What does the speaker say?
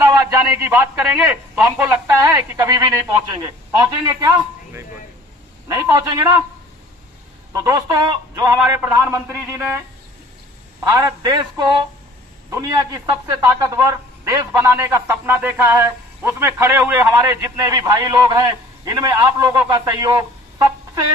अहमदाबाद जाने की बात करेंगे तो हमको लगता है कि कभी भी नहीं पहुंचेंगे। पहुंचेंगे क्या? नहीं पहुंचेंगे ना। तो दोस्तों, जो हमारे प्रधानमंत्री जी ने भारत देश को दुनिया की सबसे ताकतवर देश बनाने का सपना देखा है, उसमें खड़े हुए हमारे जितने भी भाई लोग हैं, इनमें आप लोगों का सहयोग सबसे।